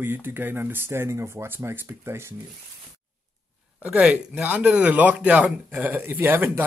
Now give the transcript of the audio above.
You to gain understanding of what's my expectation here. Okay, now under the lockdown, if you haven't done